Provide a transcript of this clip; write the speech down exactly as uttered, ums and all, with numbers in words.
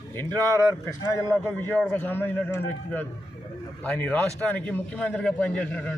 NT Ramarao Krishna జిల్లాకు విజయవాడకు సంబంధించినటువంటి వ్యక్తి కాదు, ఆయన ఈ రాష్ట్రానికి ముఖ్యమంత్రిగా పనిచేసినటువంటి.